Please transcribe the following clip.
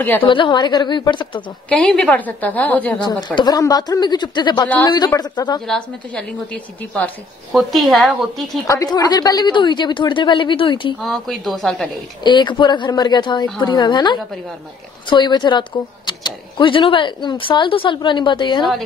गया था। तो मतलब हमारे घर पे भी पड़ सकता था? कहीं भी पड़ सकता था, वो जगह पर। तो फिर हम बाथरूम में क्यों छुपते थे? बाथरूम में भी तो पड़ सकता था। जलास में तो शेलिंग होती है सीधी पार से। होती है, होती थी। अभी थोड़ी देर पहले भी तो हुई थी, अभी थोड़ी देर पहले भी तो हुई थी। हाँ, कोई 2 साल पहले हुई थी। एक पूरा घर मर गया था, एक पूरी है ना, पूरा परिवार मर गया था। सोए हुए थे रात को। बेचारे। कुछ दिनों पहले, साल 2 साल पुरानी बात है ये, है ना?